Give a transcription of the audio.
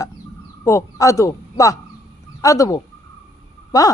പോ, അത് വാ, അത് പോ, വാ.